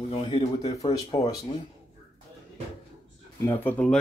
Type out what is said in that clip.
We're gonna hit it with that fresh parsley. Now for the